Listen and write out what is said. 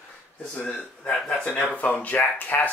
That's an Epiphone Jack.